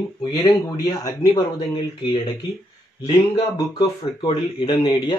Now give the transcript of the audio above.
ഉയരം കൂടിയ അഗ്നിപർവ്വതങ്ങൾ കീഴടക്കി ലിംക ബുക്ക് ഓഫ് റെക്കോർഡിൽ ഇടം നേടിയ